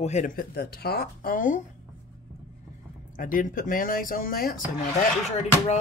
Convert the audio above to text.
Go ahead and put the top on. I didn't put mayonnaise on that, so now that is ready to roll.